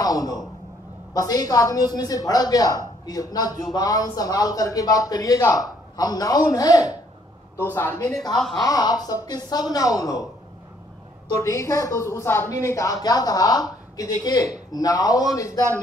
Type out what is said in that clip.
Noun हो। बस एक आदमी उसमें से भड़क गया कि अपना जुबान संभाल करके बात करिएगा, हम नाउन है। तो उस आदमी ने कहा हाँ आप सबके सब नाउन हो। तो ठीक है, तो उस आदमी ने कहा, क्या कहा कि देखिए noun is the